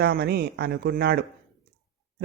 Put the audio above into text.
అనుకున్నాడు.